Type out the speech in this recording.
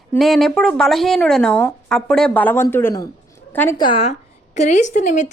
నేనెప్పుడు బలహీనుడనో అప్పుడే బలవంతుడను. కనుక క్రీస్తు నిమిత్తం.